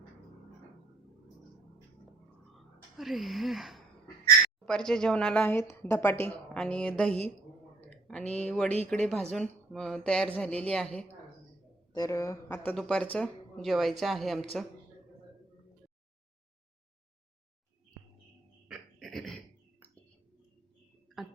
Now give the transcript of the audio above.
अरे, दुपारच्या जेवणाला आहेत धपाटे आणि दही आणि वडी इकडे भाजून तयार झालेली आहे. तर आता दुपारचं जेवायचं आहे आमचं.